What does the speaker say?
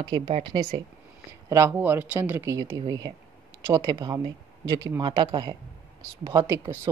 के बैठने से राहु और चंद्र की युति हुई है चौथे भाव में, जो कि माता का है, भौतिक।